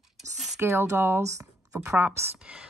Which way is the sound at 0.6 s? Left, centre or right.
Right.